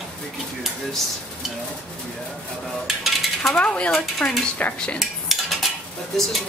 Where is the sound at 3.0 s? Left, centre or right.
Centre.